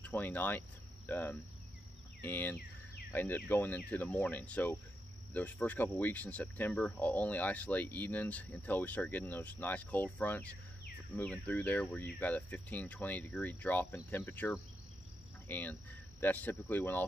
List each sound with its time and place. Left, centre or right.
0.0 s speech: centre